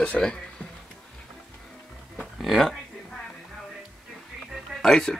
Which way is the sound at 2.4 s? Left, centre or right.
Centre.